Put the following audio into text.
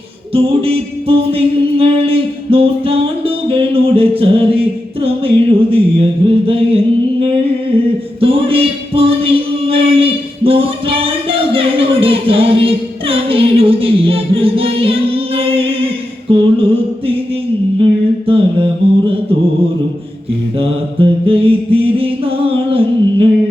തുടിപ്പു നിങ്ങളിൽ നൂറ്റാണ്ടുകളുടെ ചരിത്രമെഴുതിയ ഹൃദയങ്ങൾ. തുടിപ്പു നിങ്ങളിൽ നൂറ്റാണ്ടുകളുടെ ചരിത്രമെഴുതിയ ഹൃദയങ്ങൾ. കൊളുത്തി നിങ്ങൾ തലമുറ തോറും കെടാത്ത കൈത്തിരിനാളങ്ങൾ.